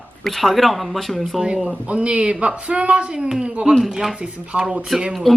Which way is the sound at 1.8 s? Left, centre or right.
Right.